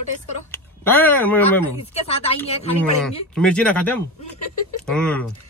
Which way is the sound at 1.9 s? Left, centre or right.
Centre.